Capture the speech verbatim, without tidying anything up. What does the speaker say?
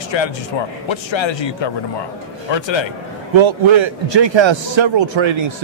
Strategies tomorrow. What strategy you cover tomorrow or today? Well, we, Jake has several trading.